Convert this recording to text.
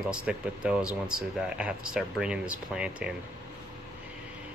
I'll stick with those once I have to start bringing this plant in.